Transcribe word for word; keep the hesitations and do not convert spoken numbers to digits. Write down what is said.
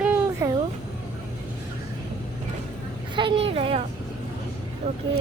생새우? 생이래요. 여기.